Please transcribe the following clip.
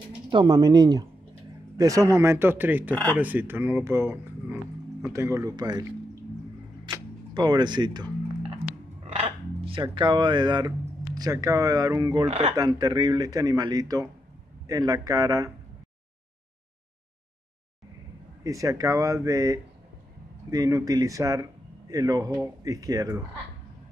Toma, mi niño. De esos momentos tristes, pobrecito, no lo puedo, no tengo luz para él. Pobrecito. Se acaba de dar un golpe tan terrible este animalito en la cara y se acaba de inutilizar el ojo izquierdo.